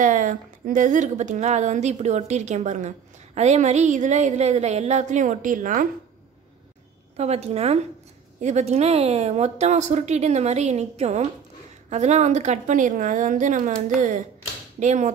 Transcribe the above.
இந்த இது இருக்குது பார்த்தீங்களா, அதை வந்து இப்படி ஒட்டியிருக்கேன் பாருங்கள். அதே மாதிரி இதில் இதில் இதில் எல்லாத்துலேயும் ஒட்டிடலாம். இப்போ பார்த்தீங்கன்னா இது பார்த்தீங்கன்னா மொத்தமாக சுருட்டிட்டு இந்த மாதிரி நிற்கும். அதெல்லாம் வந்து கட் பண்ணிடுங்க. அது வந்து நம்ம வந்து டே.